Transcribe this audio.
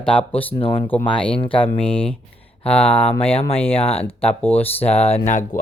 Tapos noon, kumain kami. Maya-maya, tapos nag